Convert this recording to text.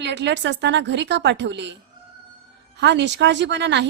Platelets असताना घरी का पाठवले? हा निष्काळजीपणा नाही?